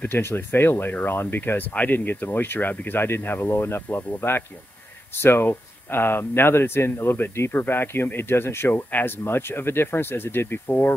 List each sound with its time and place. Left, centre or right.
0.0 s speech: left